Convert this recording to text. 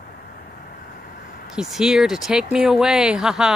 He's here to take me away, haha.